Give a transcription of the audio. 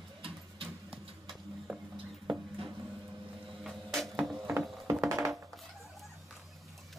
(no speech)